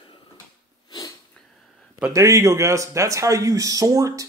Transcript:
But there you go, guys. That's how you sort.